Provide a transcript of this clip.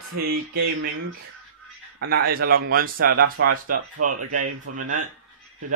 Gaming, and that is a long one, so that's why I stopped for the game for a minute.